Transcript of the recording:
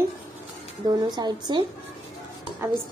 दोनों साइड से। अब इस।